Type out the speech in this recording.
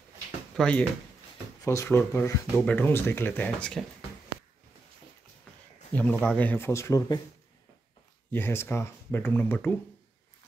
तो आइए first floor पर दो बेडरूम्स देख लेते हैं इसके। ये हम लोग आ गए हैं फर्स्ट फ्लोर पे। यह है इसका बेडरूम नंबर 2।